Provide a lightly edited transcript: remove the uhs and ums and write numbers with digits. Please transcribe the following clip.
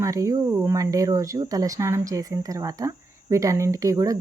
మరియు మండే రోజు తలస్నానం చేసిన తర్వాత వీటన్నింటికి కూడా.